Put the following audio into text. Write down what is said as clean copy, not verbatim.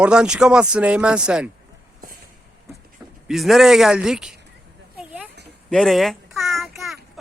Oradan çıkamazsın Eymen sen. Biz nereye geldik? Nereye? Nereye? Parka.